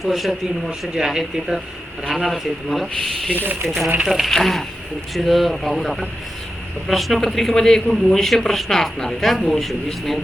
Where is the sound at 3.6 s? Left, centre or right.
Centre.